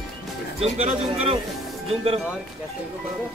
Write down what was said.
Zoom करो, zoom करो, zoom करो। और कैसे?